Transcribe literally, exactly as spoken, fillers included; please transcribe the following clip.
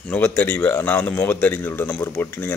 நுகத்தடி, நான் வந்து முகத்தடின்னு சொல்கிற நம்பர் போட்டு நீங்கள்.